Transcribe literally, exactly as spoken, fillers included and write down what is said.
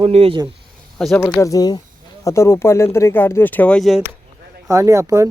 नियोजन अशा प्रकारचे. आता रोपं आल्यानंतर एक आठ दिवस ठेवायचे आहेत आणि आपण.